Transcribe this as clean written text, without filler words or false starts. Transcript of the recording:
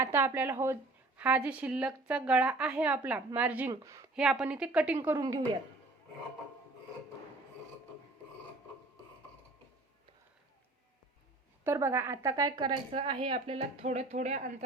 आता आपल्याला हा जे शिल्लकचा गळा आहे आपला मार्जिन, हे आपण इथे कटिंग करून घेऊयात. तर बघा आता काय करायचं आहे आपल्याला, थोड्या थोड्या अंतर.